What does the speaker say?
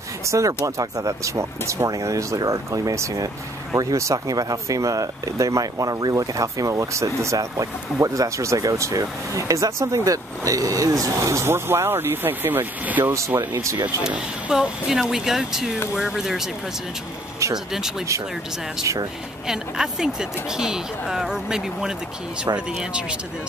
Senator Blunt talked about that this morning in the Newsleader article. You may have seen it, where he was talking about how FEMA, they might want to relook at how FEMA looks at like what disasters they go to. Is that something that is worthwhile, or do you think FEMA goes to what it needs to get to? Well, you know, we go to wherever there's a presidentially declared disaster. Sure. And I think that the key, or maybe one of the keys, one of the answers to this,